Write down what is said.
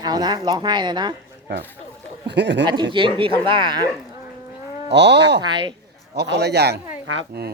เอานะร้องไห้เลยนะ ครับ อ่ะจริงๆพี่คำล่าฮะ อ๋อ รักไทย อ๋อคนละอย่าง ครับ อืม